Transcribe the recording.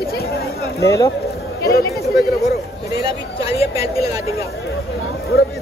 ले लो। करेला भी 40 या 35 लगा देंगे आपको।